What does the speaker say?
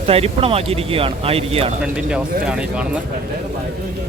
തരിപ്പണമാക്കിയിരിക്കുകയാണ്. ഫ്രണ്ടിന്റെ അവസ്ഥയാണ് ഈ കാണുന്നത്.